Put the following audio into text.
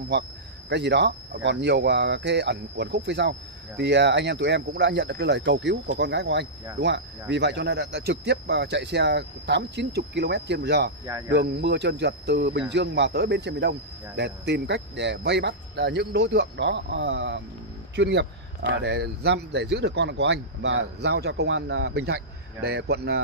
Hoặc cái gì đó, còn nhiều cái ẩn uẩn khúc phía sau. Thì anh em tụi em cũng đã nhận được cái lời cầu cứu của con gái của anh, đúng không ạ? Vì vậy cho nên đã trực tiếp chạy xe 80-90 km trên một giờ, đường mưa trơn trượt từ Bình Dương mà tới bến xe miền Đông để tìm cách để vây bắt những đối tượng đó chuyên nghiệp để giam, để giữ được con của anh và giao cho công an Bình Thạnh để quận.